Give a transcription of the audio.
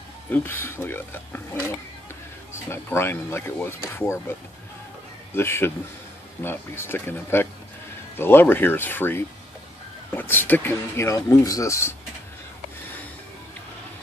Oops, look at that. Well, it's not grinding like it was before, but this should not be sticking. In fact, the lever here is free. What's sticking, you know, it moves this.